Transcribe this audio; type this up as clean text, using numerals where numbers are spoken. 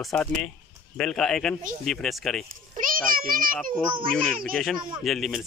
और साथ में बेल का आइकन भी प्रेस करें ताकि आपको न्यू नोटिफिकेशन जल्दी मिल।